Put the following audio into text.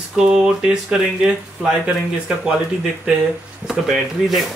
इसको टेस्ट करेंगे, फ्लाई करेंगे, इसका क्वालिटी देखते हैं, इसका बैटरी देखते।